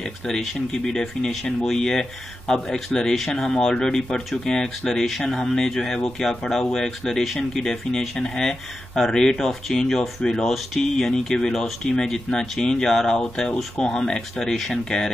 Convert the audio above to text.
Acceleration की भी definition वही है। अब एक्सेलरेशन हम ऑलरेडी पढ़ चुके हैं। एक्सेलरेशन हमने जो है वो क्या पढ़ा हुआ है, एक्सेलरेशन की डेफिनेशन है rate of change of velocity, यानी कि वेलोसिटी में जितना चेंज आ रहा होता है उसको हम एक्सेलरेशन कह रहे।